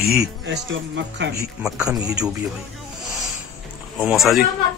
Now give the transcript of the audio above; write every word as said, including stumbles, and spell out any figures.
घी, मक्खन घी, मक्खन घी जो भी है भाई। और मौसा जी।